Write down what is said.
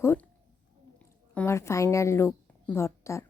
আমার final look ভর্তার।